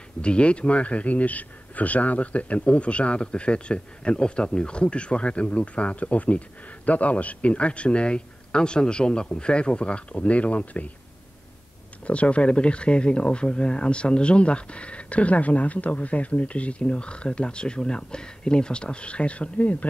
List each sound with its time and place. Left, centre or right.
0.2 s speech: left
12.1 s speech: left